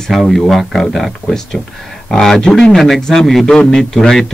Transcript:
How you work out that question. During an exam, you don't need to write.